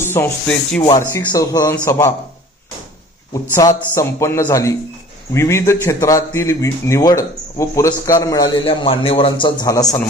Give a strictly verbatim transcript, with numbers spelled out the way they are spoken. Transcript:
संस्थेची वार्षिक सर्वसाधारण सभा उत्साहात संपन्न झाली. विविध क्षेत्रातील वि- निवड व पुरस्कार मिळालेल्या मान्यवरांचा झाला सन्मान.